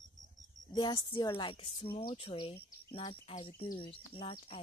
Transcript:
They are still like small tree, not as good, not as.